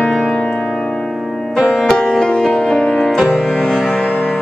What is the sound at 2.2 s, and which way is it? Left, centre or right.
Music, centre.